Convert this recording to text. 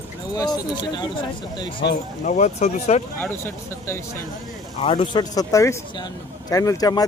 90 67 68 27. हो, 90 67. 68 27 96. 68 27. 96. चॅनलच्या.